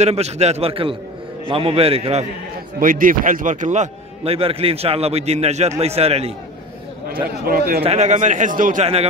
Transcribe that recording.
درهم باش خداها تبارك الله، اللهم بارك. راه بغا يديه بحال تبارك الله، الله يبارك ليه ان شاء الله، بغا يديه النعجات، الله يسهل عليه. حنا كاع ما نحسدو، حنا.